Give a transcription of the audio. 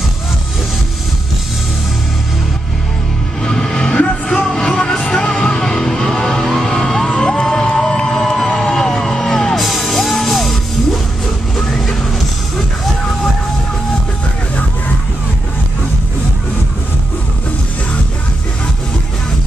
Let's go, Cornerstone!